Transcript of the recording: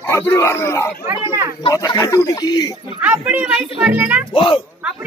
அப்படி வரல. கட்டி விட்டு அப்படி வயசுக்கு வரலனா? ஓ. அப்படி.